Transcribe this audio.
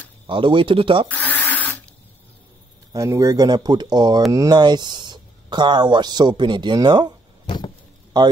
All the way to the top. And we're gonna put our nice car wash soap in it, you know? Are